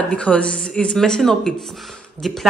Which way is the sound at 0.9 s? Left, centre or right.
Centre.